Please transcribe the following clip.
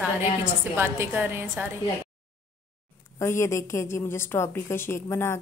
सारे पीछे से बातें कर रहे हैं सारे। और ये देखिए जी, मुझे स्ट्रॉबेरी का शेक बना।